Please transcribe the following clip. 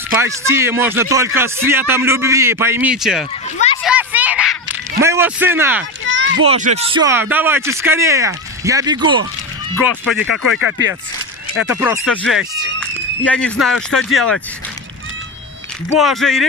Спасти можно только светом любви, поймите. Вашего сына! Моего сына! Боже, все, давайте скорее! Я бегу! Господи, какой капец! Это просто жесть! Я не знаю, что делать. Боже, и